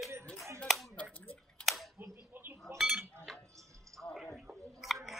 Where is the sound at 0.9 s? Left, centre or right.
Left.